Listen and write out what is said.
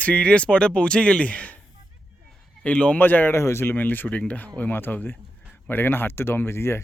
Three idiots স্পটে পৌঁছে গেলি। এই লম্বা জায়গাটা হয়েছিল মেনলি শুটিংটা, ওই মাথা অবধি। বাট এখানে হাঁটতে দম বেরিয়ে যায়।